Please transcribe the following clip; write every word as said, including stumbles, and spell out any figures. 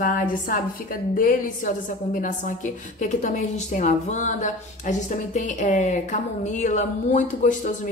Sabe? Fica deliciosa essa combinação aqui, porque aqui também a gente tem lavanda, a gente também tem é, camomila, muito gostoso mesmo.